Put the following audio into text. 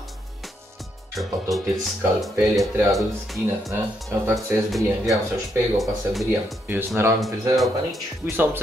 Še pa to te skalpel je treba dol skiniti, ne. Evo, tako se jaz brijem, gledam se v špegel pa se brijem. Jaz ne rabim frizerja pa nič. Uj, sam se.